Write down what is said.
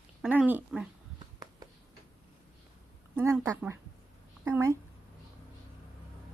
มานั่งนี่ มา มานั่งตักมา นั่งไหม